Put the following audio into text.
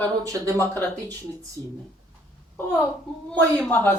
Короче, демократичні ціни. О, мої магазини.